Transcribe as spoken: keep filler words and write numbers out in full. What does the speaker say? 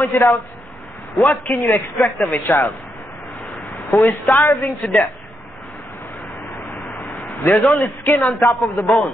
Pointed out, what can you expect of a child who is starving to death? There's only skin on top of the bone.